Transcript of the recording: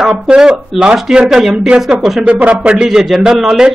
आपको last year का MTS का क्वेश्चन पेपर आप पढ़ लीजिए, जनरल नॉलेज।